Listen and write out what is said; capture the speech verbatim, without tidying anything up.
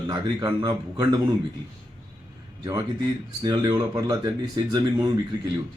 नागरिकांना भूखंड म्हणून विकली, जेव्हा की ती स्नेहल डेव्हलपरला त्यांनी शेतजमीन म्हणून विक्री केली होती.